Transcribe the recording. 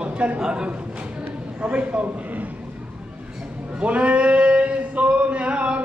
چل۔ ہاں بھئی، کہو۔ بولے سو نہال۔